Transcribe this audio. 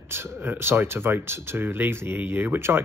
To vote to leave the EU, which I